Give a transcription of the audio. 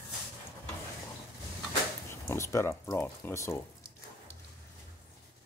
Vamos esperar. Pronto, começou.